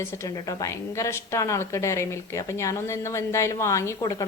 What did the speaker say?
വെച്ചിട്ടുണ്ട് കേട്ടോ. ഭയങ്കര ഇഷ്ടമാണ് ആൾക്ക് ഡയറി മിൽക്ക്. അപ്പം ഞാനൊന്ന് ഇന്ന് എന്തായാലും വാങ്ങി കൊടുക്കണം.